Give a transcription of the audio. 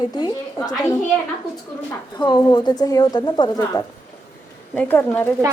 ती. आणि हे आहे ना कुचकरून टाक. हो, त्याचं हे होतात ना, परत येतात. नाही करणार आहे.